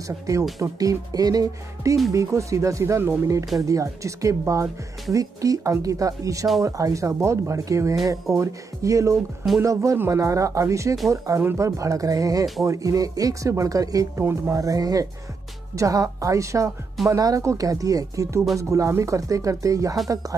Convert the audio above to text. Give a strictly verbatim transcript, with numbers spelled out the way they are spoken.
सकते हो। तो टीम ए ने टीम बी को सीधा सीधा नॉमिनेट कर दिया, जिसके बाद विक्की, अंकिता, ईशा और आयशा बहुत भड़के हुए हैं और ये लोग मुनव्वर, मनारा, अभिषेक और अरुण पर भड़क रहे हैं और इन्हें एक से बढ़कर एक टोंट मार रहे हैं। जहां आयशा मनारा को कहती है कि तू बस गुलामी करते करते यहाँ तक।